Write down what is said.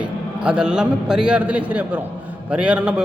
அதெல்லாமே பரிகாரத்துலேயே சரியாக போயிடும். பரிகாரம்னா.